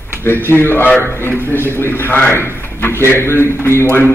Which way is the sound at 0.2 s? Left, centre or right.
Left.